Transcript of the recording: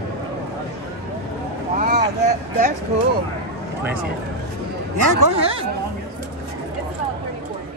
Wow, that's cool. Can I see it? Yeah, go ahead. It's about 34.